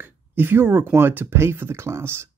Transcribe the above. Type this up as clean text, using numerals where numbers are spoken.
If you are required to pay for the class,